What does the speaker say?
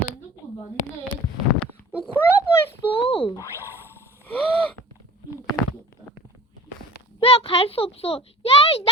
만든 거 맞네. 어, 콜라보했어. 응, 할수 없다. 왜 갈 수 없어? 야,